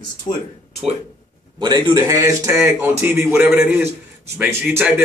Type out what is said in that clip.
It's Twitter. Twitter. When they do the hashtag on TV, whatever that is, just make sure you type that.